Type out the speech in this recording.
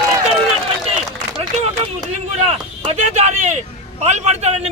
ఇక్కడ ఉన్నటువంటి ప్రతి ఒక్క ముస్లిం కూడా అదే దారి పాల్పడతారని.